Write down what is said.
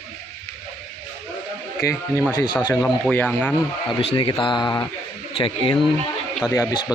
Oke, ini masih stasiun Lempuyangan. Habis ini kita check in. Tadi habis